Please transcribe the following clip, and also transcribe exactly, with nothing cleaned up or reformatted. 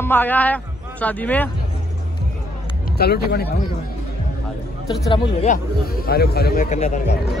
हम आ गया है शादी में। चलो ठीक है, खाऊंगा। चल चला मुझ हो गया। खा लो खा लो, मैं कन्यादान।